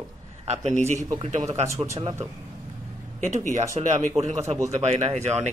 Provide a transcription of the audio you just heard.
আপনি নিজে হিপোক্রিটের মতো কাজ করছেন না তো? এটুকুই। আসলে আমি কঠিন কথা বলতে পারি না, এই যে অনেক।